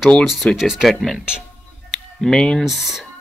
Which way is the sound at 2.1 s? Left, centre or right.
Centre.